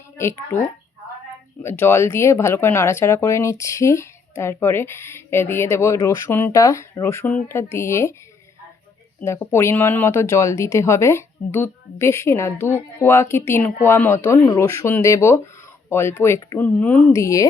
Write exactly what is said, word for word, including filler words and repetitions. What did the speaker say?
একটু জল দিয়ে ভালো করে নাড়াচাড়া করে নিচ্ছি। তারপরে দিয়ে দেবো রসুনটা। রসুনটা দিয়ে দেখো পরিমাণ মতো জল দিতে হবে, দু বেশি না, দু কোয়া কি তিন কোয়া মতন রসুন দেব। অল্প একটু নুন দিয়ে।